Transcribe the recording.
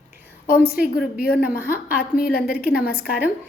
ఓం శ్రీ గురుభ్యో నమః. ఆత్మీయులందరికీ నమస్కారం.